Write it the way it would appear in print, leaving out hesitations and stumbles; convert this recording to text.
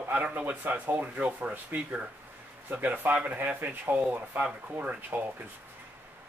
I don't know what size hole to drill for a speaker, so I've got a 5.5 inch hole and a 5¼ inch hole, because